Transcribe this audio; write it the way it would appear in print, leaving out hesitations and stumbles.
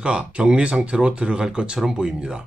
격리 상태로 들어갈 것처럼 보입니다.